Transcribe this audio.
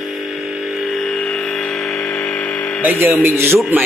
Bây giờ mình rút máy.